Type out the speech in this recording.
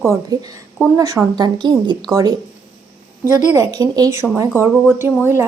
গর্ভে কন্যা সন্তানকে ইঙ্গিত করে। যদি দেখেন এই সময় গর্ভবতী মহিলা।